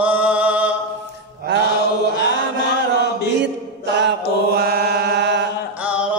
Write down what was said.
Au amara bittaqwa.